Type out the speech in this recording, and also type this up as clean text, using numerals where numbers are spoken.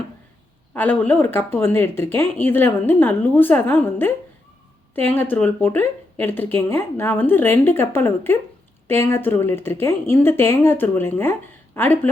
அளவுள்ள ஒரு கப்பு வந்து எடுத்திருக்கேன். இதில் வந்து நான் லூஸாக தான் வந்து தேங்காய் துருவல் போட்டு எடுத்திருக்கேங்க. நான் வந்து 2 கப் அளவுக்கு தேங்காய் துருவல் எடுத்திருக்கேன். இந்த தேங்காய் துருவலுங்க அடுப்பில்.